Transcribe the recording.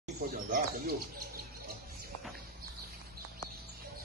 Pode andar, entendeu?